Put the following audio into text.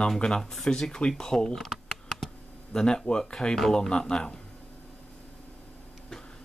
I'm going to physically pull the network cable on that now.